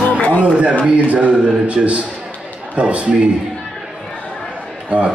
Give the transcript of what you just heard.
I don't know what that means other than it just helps me.